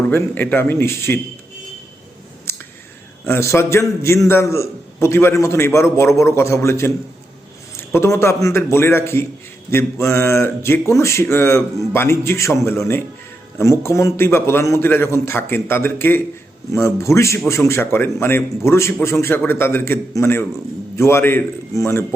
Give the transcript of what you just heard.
করবেন, এটা আমি নিশ্চিত। সজ্জন জিন্দাল প্রতিবারের মতন এবারও বড় বড় কথা বলেছেন। প্রথমত আপনাদের বলে রাখি যে যে কোনো বাণিজ্যিক সম্মেলনে মুখ্যমন্ত্রী বা প্রধানমন্ত্রীরা যখন থাকেন তাদেরকে ভূয়সী প্রশংসা করেন, মানে ভূয়সী প্রশংসা করে তাদেরকে মানে জোয়ারের মানে।